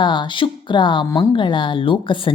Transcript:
ಶುಕ್ರ ಮಂಗಳ ಲೋಕ.